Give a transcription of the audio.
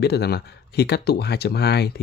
Biết được rằng là khi cắt tụ 2.2 thì.